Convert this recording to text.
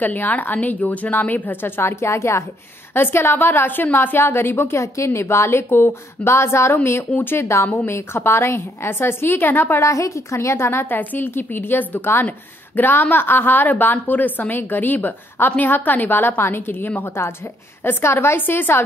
कल्याण अन्य योजना में भ्रष्टाचार किया गया है। इसके अलावा राशन माफिया गरीबों के हक के निवाले को बाजारों में ऊंचे दामों में खपा रहे हैं। ऐसा इसलिए कहना पड़ा है कि खनियाधाना तहसील की पीडीएस दुकान ग्राम आहार बानपुर समय गरीब अपने हक का निवाला पाने के लिए मोहताज है। इस कार्रवाई से।